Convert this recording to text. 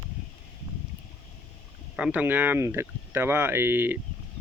ปั๊มทำงานแต่ว่าไอ